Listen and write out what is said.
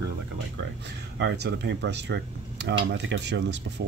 Like a light gray. All right, so the paintbrush trick, I think I've shown this before.